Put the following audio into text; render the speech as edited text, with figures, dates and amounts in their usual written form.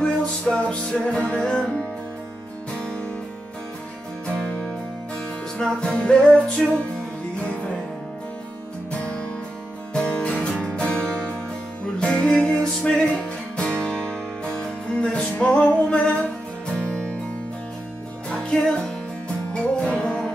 Wheel stops turning. There's nothing left to believe in. Release me from this moment, 'cause I can't hold on.